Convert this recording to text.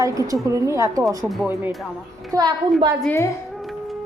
তাই কিছু খুলিনি, এত অসভ্য ওই মেয়েটা আমার। তো এখন বাজে।